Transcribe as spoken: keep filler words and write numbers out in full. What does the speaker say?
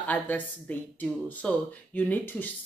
Others, they do. So you need to.